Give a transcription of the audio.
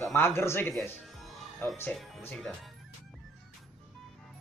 Agak mager sedikit, guys. Oh, sip, kita.